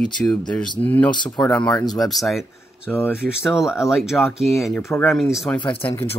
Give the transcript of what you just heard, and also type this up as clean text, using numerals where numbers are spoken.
YouTube. There's no support on Martin's website. So if you're still a LightJockey and you're programming these 2510 controllers,